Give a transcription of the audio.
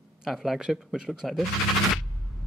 Our flagship, which looks like this.